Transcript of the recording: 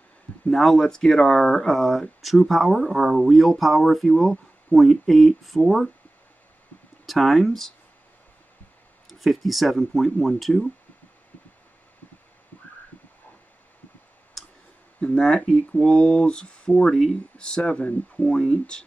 Now let's get our true power, or our real power, if you will, 0.84 times 57.12. And that equals 47.